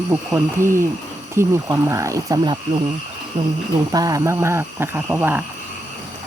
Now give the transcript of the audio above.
บุคคลที่มีความหมายสำหรับลุงป้ามากๆนะคะ เพราะว่า